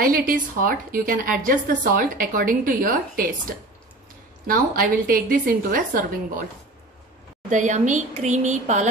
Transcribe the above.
While it is hot, you can adjust the salt according to your taste. Now I will take this into a serving bowl. The yummy creamy Palak